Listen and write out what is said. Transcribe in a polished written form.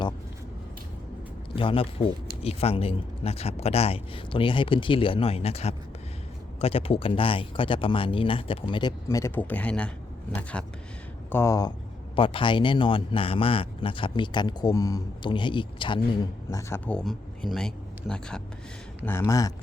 ล็อก ย้อนมาผูกอีกฝั่งหนึ่งนะครับ ก็ได้ ตรงนี้ให้พื้นที่เหลือหน่อยนะครับ ก็จะผูกกันได้ก็จะประมาณนี้นะ แต่ผมไม่ได้ผูกไปให้นะครับ ก็ปลอดภัยแน่นอนหนามากนะครับ มีกันคมตรงนี้ให้อีกชั้นหนึ่งนะครับผมเห็นไหมนะครับ หนามาก